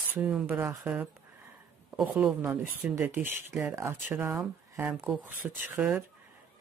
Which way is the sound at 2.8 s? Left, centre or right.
Centre.